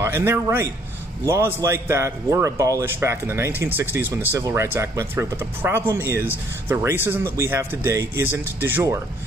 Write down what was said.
And they're right. Laws like that were abolished back in the 1960s when the Civil Rights Act went through. But the problem is the racism that we have today isn't de jure.